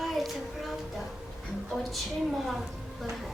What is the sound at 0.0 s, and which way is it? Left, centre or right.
Child singing, centre.